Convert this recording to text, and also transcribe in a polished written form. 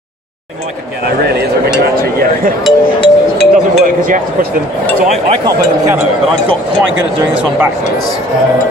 Like a piano, really, is it? When you actually, yeah. It doesn't work because you have to push them. So I can't play the piano, but I've got quite good at doing this one backwards.